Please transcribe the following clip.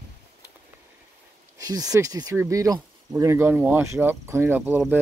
She's a 63 Beetle. We're going to go ahead and wash it up, clean it up a little bit.